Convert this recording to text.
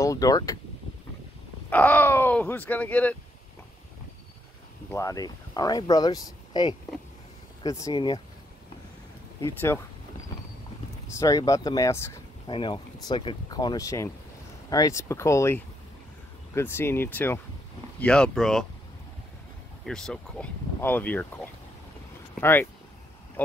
Little dork. Oh, who's gonna get it? Blondie. All right, brothers. Hey, good seeing you. You too. Sorry about the mask. I know, it's like a cone of shame. All right, Spicoli. Good seeing you too. Yeah, bro. You're so cool. All of you are cool. All right.